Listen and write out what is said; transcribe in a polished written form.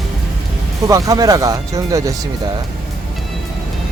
후방 카메라가 적용되어져 있습니다.